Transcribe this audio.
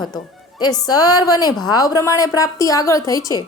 હતો. તે સર્વને ભાવ પ્રમાણે પ્રાપ્તિ આગળ થઈ છે.